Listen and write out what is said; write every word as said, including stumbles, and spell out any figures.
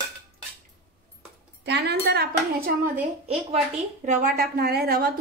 त्यानंतर आपण ह्याच्यामध्ये एक वाटी रवा टाकणार आहे. रवा.